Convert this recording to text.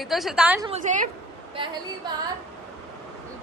तो शतांश मुझे पहली बार।